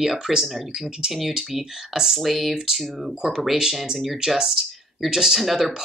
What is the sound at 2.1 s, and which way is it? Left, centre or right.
Speech, centre.